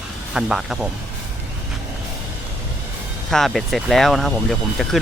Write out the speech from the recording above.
1,000 บาทครับผม ถ้าเบ็ดเสร็จแล้วนะครับผมเดี๋ยวผมจะขึ้น